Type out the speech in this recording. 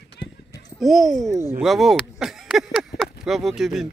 Oh, bravo. Bravo, Kevin.